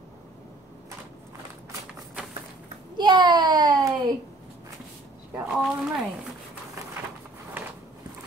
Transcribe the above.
Yay! She got all of them right.